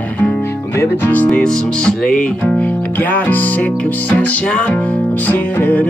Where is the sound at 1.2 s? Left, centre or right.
Centre.